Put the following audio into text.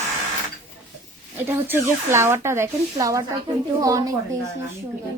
এটা হচ্ছে গিয়ে ফ্লাওয়ারটা দেখেন, ফ্লাওয়ারটা কিন্তু অনেক বেশি সুন্দর।